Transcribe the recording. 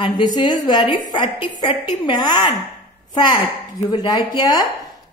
And this is very fatty, fatty man. Fat. You will write here.